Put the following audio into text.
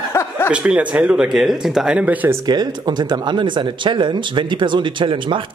Wir spielen jetzt Held oder Geld. Hinter einem Becher ist Geld und hinterm anderen ist eine Challenge. Wenn die Person die Challenge macht,